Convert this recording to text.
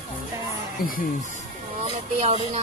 โอ้ไม่เปรี้ยวด้วยนะ